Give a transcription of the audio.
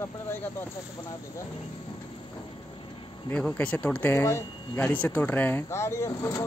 रहेगा तो अच्छा से बना देगा। देखो कैसे तोड़ते हैं, गाड़ी से तोड़ रहे हैं। गाड़ी।